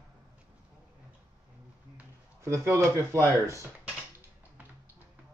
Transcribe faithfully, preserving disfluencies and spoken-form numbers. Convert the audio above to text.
For the Philadelphia Flyers.